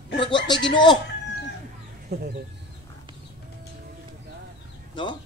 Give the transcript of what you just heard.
Murag wa kay Ginoo. No?